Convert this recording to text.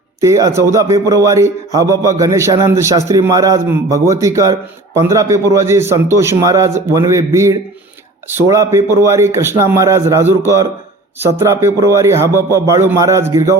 ते 14 February हबप Ganeshanand Shastri Maharaj भगवतीकर, 15 February Santosh Maharaj one way Beed, 16 February Krishna Maharaj Rajurkar, 17 February हबप Balu Maharaj Girgaon.